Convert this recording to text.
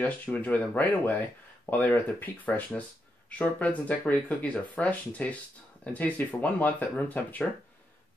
You enjoy them right away while they are at their peak freshness. Shortbreads and decorated cookies are fresh and tasty for 1 month at room temperature.